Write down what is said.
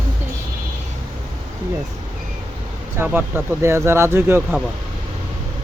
ঠিক আছে, খাবারটা তো দেয়া যায় রাজকীয় খাবার।